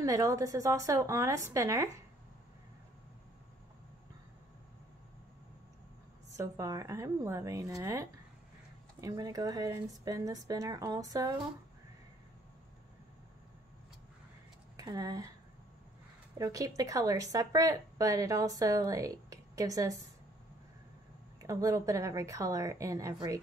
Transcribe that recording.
Middle. This is also on a spinner. So far, I'm loving it. I'm gonna go ahead and spin the spinner also. It'll keep the color separate, but it also like gives us a little bit of every color in every